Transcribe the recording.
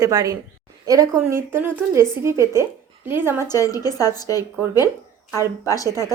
পারেন। এরকম নিত্য নতুন রেসিপি পেতে প্লিজ আমার চ্যানেলটিকে সাবস্ক্রাইব করবেন আর পাশে থাকা।